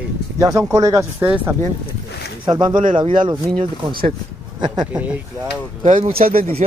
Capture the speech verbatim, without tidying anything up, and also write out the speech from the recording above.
Ya son colegas ustedes también, salvándole la vida a los niños de Conset. Ok, claro. Entonces, muchas bendiciones.